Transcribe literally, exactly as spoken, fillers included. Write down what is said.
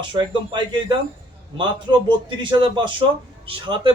পাঁচশো, একদম পাইকারি দাম মাত্র বত্রিশ হাজার পাঁচশো। সাথে।